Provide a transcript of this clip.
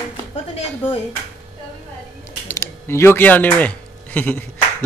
पता नहीं, एक दो है। यो क्या आने में?